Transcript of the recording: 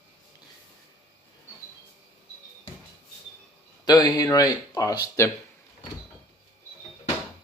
Töihin reippaasti.